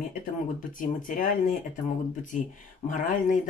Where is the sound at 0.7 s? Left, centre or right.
Left.